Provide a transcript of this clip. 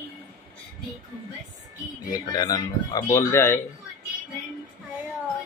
ये खड़ा नन्नू, अब बोल दे आए।